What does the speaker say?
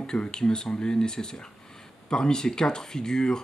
Qui me semblait nécessaire. Parmi ces quatre figures